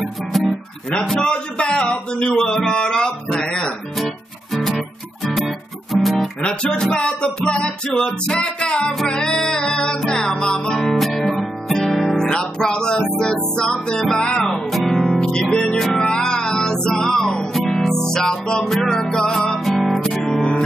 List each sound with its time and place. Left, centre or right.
0.0 s guitar: centre
0.8 s a man's voice: centre
4.0 s guitar: centre
5.9 s guitar: centre
6.4 s a man's voice: centre
9.0 s music: centre
14.4 s speech: centre
15.5 s music: centre
20.3 s music: centre